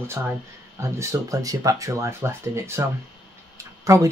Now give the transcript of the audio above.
The time, and there's still plenty of battery life left in it. So probably